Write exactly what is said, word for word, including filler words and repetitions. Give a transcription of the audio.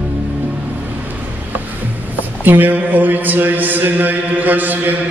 W imię Ojca i Syna, i Ducha Świętego.